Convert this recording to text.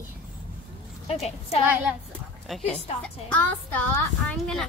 Okay, so Right, let's. Okay. Who's starting? I'll start. I'm gonna.